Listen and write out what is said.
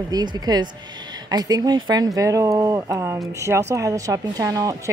These because I think my friend Vero, she also has a shopping channel.